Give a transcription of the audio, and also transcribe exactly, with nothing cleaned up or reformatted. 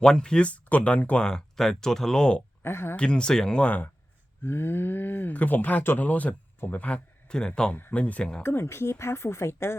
วันพีซกดดันกว่า แต่โจทาโร่ อ่าฮะ กินเสียงกว่า อืม คือผมพากย์โจทาโร่เสร็จผมไปพากย์ที่ไหนต่อไม่มีเสียงแล้ว ก็เหมือนพี่พากย์ Foo Fighters.